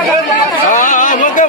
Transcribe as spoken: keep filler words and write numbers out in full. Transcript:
Okay.